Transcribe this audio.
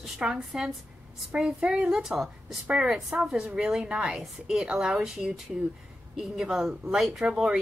Strong scents, spray very little. The sprayer itself is really nice. It allows you to, you can give a light dribble or